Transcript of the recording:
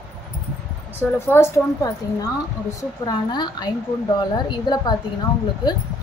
So இதில் first one பார்த்தீங்கன்னா ஒரு சூப்பரான ஐம்பொன் டாலர். இதில் பார்த்தீங்கன்னா உங்களுக்கு